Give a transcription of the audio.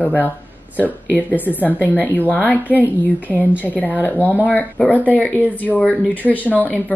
Bell. So if this is something that you like, you can check it out at Walmart. But right there is your nutritional information.